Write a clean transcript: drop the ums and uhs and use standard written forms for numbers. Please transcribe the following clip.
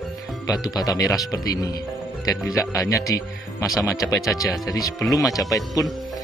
Batu bata merah seperti ini. Dan tidak hanya di masa Majapahit saja. Jadi sebelum Majapahit pun